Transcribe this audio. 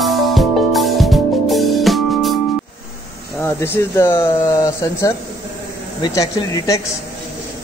This is the sensor which actually detects.